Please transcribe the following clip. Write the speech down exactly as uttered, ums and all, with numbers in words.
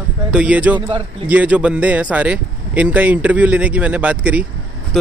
तो ये जो ये जो बंदे हैं सारे, इनका इंटरव्यू लेने की मैंने बात करी। तो।